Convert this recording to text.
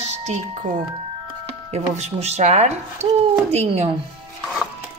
Eu vou-vos mostrar tudinho.